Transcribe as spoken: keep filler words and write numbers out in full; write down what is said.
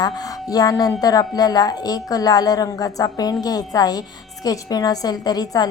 यानंतर आपल्याला एक लाल रंगाचा पेन घ्यायचा आहे. स्केच पेन असेल तरी चालेल.